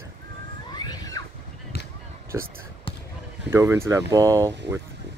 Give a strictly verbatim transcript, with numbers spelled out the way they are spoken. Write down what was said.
Just dove into that ball with.